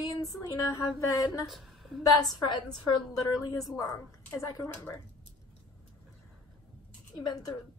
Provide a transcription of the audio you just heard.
Me and Seleena have been best friends for literally as long as I can remember. You've been through